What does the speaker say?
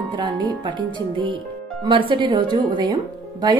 మంత్రాన్ని పఠించింది. మరుసటి రోజు ఉదయం భయం.